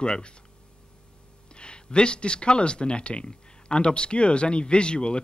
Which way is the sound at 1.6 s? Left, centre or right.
Left.